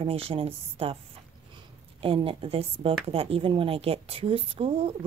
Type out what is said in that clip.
Information and stuff in this book that even when I get to school,